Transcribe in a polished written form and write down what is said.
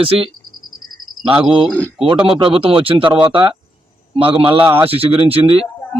నాకు కూటమి ప్రభుత్వం వచ్చిన తర్వాత మాకు మళ్ళా ఆశ చిగురించింది.